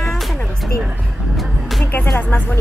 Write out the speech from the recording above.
San Agustín. Dicen que es de las más bonitas.